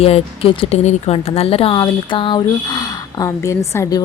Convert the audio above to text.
ആക്കി വെച്ചിട്ട് ഇങ്ങനെ ഇരിക്കുവാണ് കേട്ടോ. നല്ല രാവിലത്തെ ആ ഒരു ആംബിയൻസ്.